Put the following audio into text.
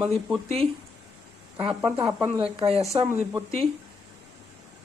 Meliputi tahapan-tahapan rekayasa meliputi.